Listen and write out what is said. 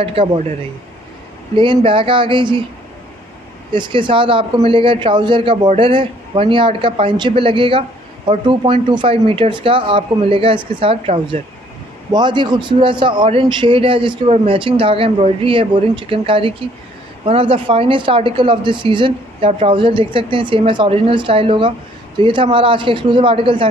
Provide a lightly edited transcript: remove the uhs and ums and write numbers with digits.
का बॉर्डर है ये। प्लेन बैक आ गई जी। इसके साथ आपको मिलेगा ट्राउज़र का बॉर्डर है, 1 यार्ड का पाइंचे पे लगेगा और 2.25 मीटर्स का आपको मिलेगा इसके साथ ट्राउज़र। बहुत ही खूबसूरत सा ऑरेंज शेड है जिसके ऊपर मैचिंग धागा एम्ब्रॉयडरी है बोरिंग चिकनकारी की। One of the finest article of this season. आप ट्राउज़र देख सकते हैं, same as original style होगा। तो ये था हमारा आज का एक्सक्लूसिव आर्टिकल।